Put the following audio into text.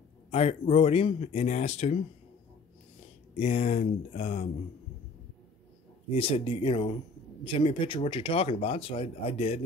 I wrote him and asked him, and he said, you know, send me a picture of what you're talking about. So I did.